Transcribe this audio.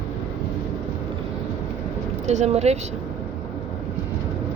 Ти заморився?